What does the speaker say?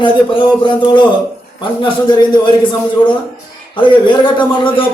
నది ప్రవాహ ప్రాంతంలో పంట నష్టం జరిగింది వరికి సంబంధించి కూడా. అలాగే వీరఘట్టం మండలంతో.